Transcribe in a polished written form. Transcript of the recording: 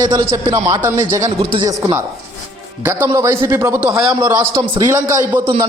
నేతలు చెప్పిన మాటల్ని జగన్ గుర్తు చేసుకున్నారు. గతంలో వైసీపీ ప్రభుత్వ హయాంలో రాష్ట్రం శ్రీలంక అయిపోతుందంటూ.